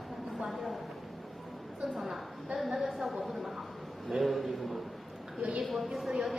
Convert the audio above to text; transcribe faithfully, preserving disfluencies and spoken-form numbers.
关掉了，正常了，但是那个效果不怎么好。没有衣服吗？有衣服，就是有点。